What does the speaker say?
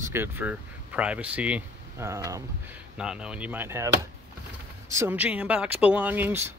It's good for privacy, not knowing you might have some Jambox belongings.